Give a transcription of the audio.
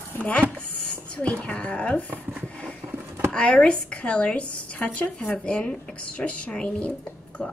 Next, we have Iris Colors Touch of Heaven Extra Shiny Lip Gloss.